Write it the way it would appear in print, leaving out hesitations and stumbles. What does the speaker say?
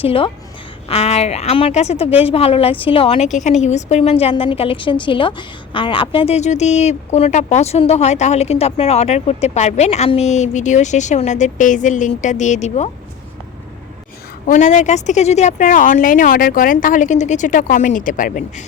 ছিল। আর আমার কাছে তো বেশ ভালো লাগছিল, অনেক এখানে হিউজ পরিমাণ জামদানি কালেকশন ছিল। আর আপনাদের যদি কোনোটা পছন্দ হয় তাহলে কিন্তু আপনারা অর্ডার করতে পারবেন। আমি ভিডিও শেষে ওনাদের পেজের লিঙ্কটা দিয়ে দিব। ওনাদের কাছ থেকে যদি আপনারা অনলাইনে অর্ডার করেন তাহলে কিন্তু কিছুটা কমে নিতে পারবেন।